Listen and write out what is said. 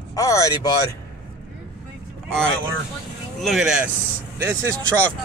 Alrighty, bud. Alright, look at this. This is truck.